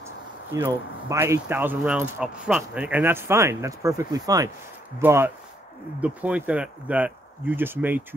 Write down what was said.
you know, buy 8,000 rounds up front, and that's fine. That's perfectly fine. But the point that you just made to